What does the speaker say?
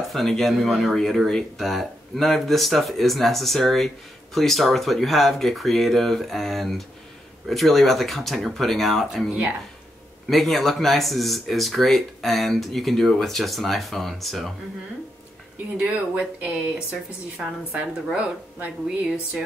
And again, we want to reiterate that none of this stuff is necessary. Please start with what you have, get creative, and it's really about the content you're putting out. I mean, making it look nice is great, and you can do it with just an iPhone, so. You can do it with a surface you found on the side of the road, like we used to.